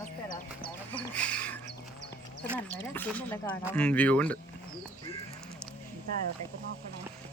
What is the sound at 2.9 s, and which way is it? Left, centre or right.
Speech, centre.